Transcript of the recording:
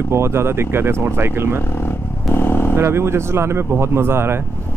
बहुत ज़्यादा दिक्कत है इस मोटरसाइकिल में। फिर अभी मुझे चलाने में बहुत मज़ा आ रहा है।